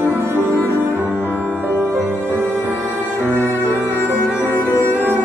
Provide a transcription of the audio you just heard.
(no speech)